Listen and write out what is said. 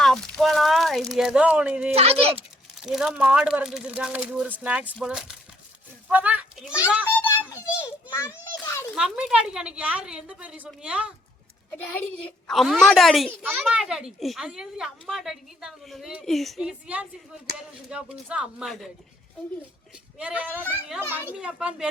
அப்பளம். இது ஏதோ ஒன்று, இது ஏதோ மாடு வரைஞ்சி வச்சிருக்காங்க. இது ஒரு ஸ்நாக்ஸ் போல. இப்பதான் இதுதான் மம்மி டாடிக்கு அன்னைக்கு யாரு எந்த பேர் நீ சொன்னியா? அம்மா டாடி. அம்மா டாடி. அது எழுதி அம்மா டாடி. நீ தானே சொன்னது. எங்க சியான்சிக்கு ஒரு பேர் வச்சிருக்கா புதுசா, அம்மா டாடி. வேற யாராவது இருந்தீங்கன்னா மம்மி அப்பான்னு பேர்.